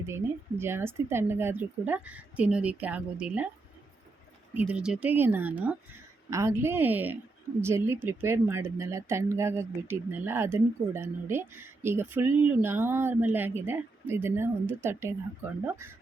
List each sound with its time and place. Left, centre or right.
0.6 s a woman's voice: centre
4.5 s speech: centre